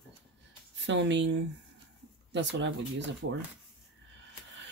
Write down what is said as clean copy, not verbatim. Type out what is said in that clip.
Filming, that's what I would use it for.